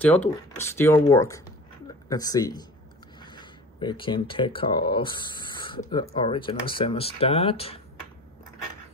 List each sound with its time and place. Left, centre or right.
0.0 s speech: centre
3.2 s a sound: centre
4.6 s speech: centre